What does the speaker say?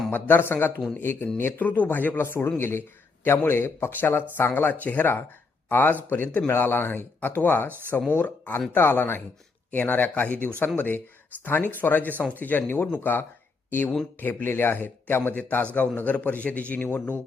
मतदारसंघातून एक नेतृत्व भाजपला सोडून गेले, त्यामुळे पक्षाला चांगला चेहरा आजपर्यंत मिळाला नाही अथवा समोर आणता आला नाही. येणाऱ्या काही दिवसांमध्ये स्थानिक स्वराज्य संस्थेच्या निवडणुका येऊन ठेपलेल्या आहेत. त्यामध्ये तासगाव नगर परिषदेची निवडणूक.